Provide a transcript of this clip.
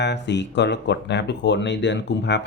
ศีกรกฎนะครับทุกคนในเดือนกุมภา